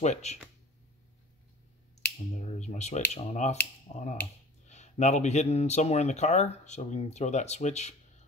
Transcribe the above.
Switch. And there is my switch, on, off, on, off. And that'll be hidden somewhere in the car, so we can throw that switch.